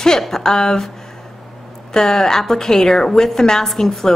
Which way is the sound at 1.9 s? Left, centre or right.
Centre.